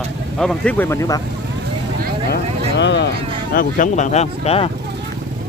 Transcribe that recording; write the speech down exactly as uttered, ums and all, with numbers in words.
Ở Phan Thiết quê mình các bạn. Đó, đó, đó, cuộc sống của bạn thấy không? Cá.